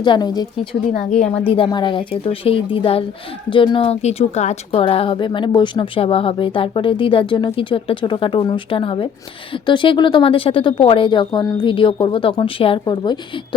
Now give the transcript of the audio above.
জানোই যে কিছুদিন আগেই আমার দিদা মারা গেছে, তো সেই দিদার জন্য কিছু কাজ করা হবে, মানে বৈষ্ণব সেবা হবে, তারপরে দিদার জন্য কিছু একটা ছোটোখাটো অনুষ্ঠান হবে। তো সেগুলো তোমাদের সাথে তো পরে যখন ভিডিও করব তখন শেয়ার করবোই। তো।